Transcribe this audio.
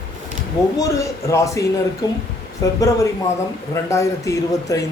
ஒவ்வொரு ராசியினருக்கும் பிப்ரவரி மாதம் 2025.